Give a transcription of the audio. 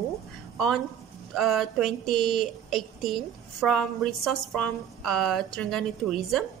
On 2018 from resource from Terengganu Tourism.